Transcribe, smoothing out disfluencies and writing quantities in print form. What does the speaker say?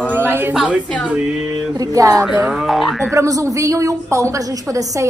Muito juízo. Obrigada. Compramos um vinho e um pão pra gente poder ceiar.